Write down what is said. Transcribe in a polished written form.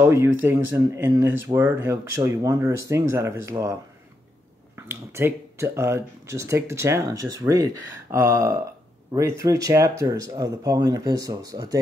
You things in His Word. He'll show you wondrous things out of His law. Just take the challenge. Just read. Read 3 chapters of the Pauline epistles a day.